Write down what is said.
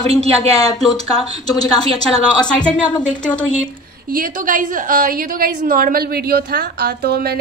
Covering किया गया है क्लोथ का, जो मुझे काफ़ी अच्छा लगा। और साइड साइड में आप लोग देखते हो तो ये तो guys normal video था, तो मैंने।